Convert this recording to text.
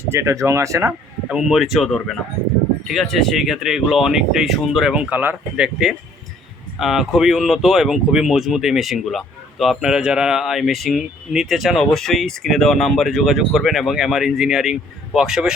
যেটা জং আসে না এবং মরিচেও ধরবে না, ঠিক আছে। সেই ক্ষেত্রে এগুলো অনেকটাই সুন্দর এবং কালার দেখতে খুবই উন্নত এবং খুবই মজবুত এই মেশিনগুলো। তো আপনারা যারা এই মেশিন নিতে চান অবশ্যই স্ক্রিনে দেওয়া নাম্বারে যোগাযোগ করবেন এবং এমআর ইঞ্জিনিয়ারিং ওয়ার্কশপে।